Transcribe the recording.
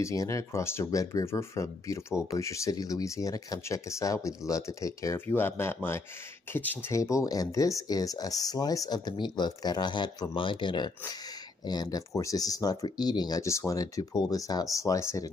Louisiana, across the Red River from beautiful Bossier City, Louisiana. Come check us out. We'd love to take care of you. I'm at my kitchen table, and this is a slice of the meatloaf that I had for my dinner. And of course, this is not for eating. I just wanted to pull this out, slice it, and